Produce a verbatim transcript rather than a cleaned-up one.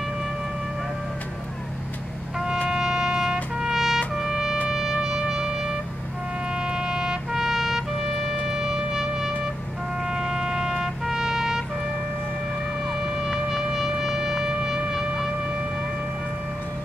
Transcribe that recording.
(no speech)